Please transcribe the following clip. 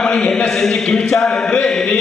என்ன செஞ்சு கிழிச்சார் என்று.